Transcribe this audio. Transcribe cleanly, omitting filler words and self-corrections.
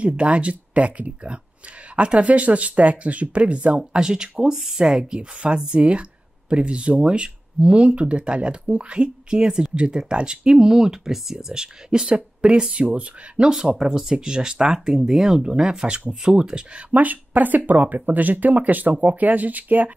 Habilidade técnica. Através das técnicas de previsão, a gente consegue fazer previsões muito detalhadas, com riqueza de detalhes e muito precisas. Isso é precioso, não só para você que já está atendendo, né, faz consultas, mas para si própria. Quando a gente tem uma questão qualquer, a gente quer